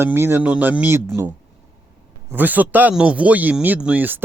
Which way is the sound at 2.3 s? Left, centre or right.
Right.